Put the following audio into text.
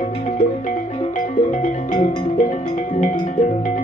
(no speech)